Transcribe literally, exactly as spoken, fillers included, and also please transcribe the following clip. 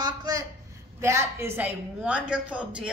Chocolate. That is a wonderful deal.